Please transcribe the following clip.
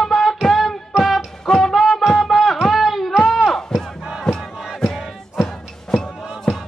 原発このまま廃炉。